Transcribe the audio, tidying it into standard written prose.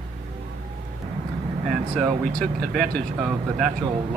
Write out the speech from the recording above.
And so we took advantage of the natural